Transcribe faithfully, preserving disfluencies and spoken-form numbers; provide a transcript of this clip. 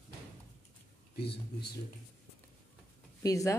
Pizza base rate. Pizza.